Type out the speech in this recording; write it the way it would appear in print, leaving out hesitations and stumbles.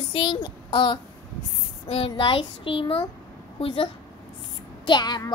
Using a live streamer who's a scammer.